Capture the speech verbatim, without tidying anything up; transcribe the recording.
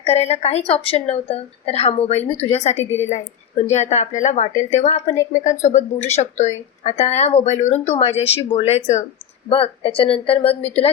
करायला काहीच ऑप्शन नव्हतं. तर हा मोबाईल मी तुझ्यासाठी दिलेला आहे, म्हणजे आता आपल्याला वाटेल तेव्हा आपण एकमेकांसोबत बोलू शकतोय. आता या मोबाईलवरून तू माझ्याशी बोलायचं बघ, त्याच्यानंतर मग मी तुला.